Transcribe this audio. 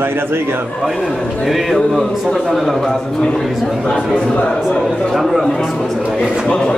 आइरहेको छ कि क्या? होइन, धेरै अब सबैजनालाई अब आज फिल्म रिलिज भयो नि त, राम्रो राम्रो रेस्पोन्सहरू आइरहेको छ।